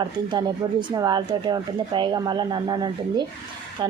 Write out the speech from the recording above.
తను ఎప్పుడు చూసినా వాళ్ళతోటే ఉంటుంది, పైగా మళ్ళీ నన్ను అని ఉంటుంది. తను.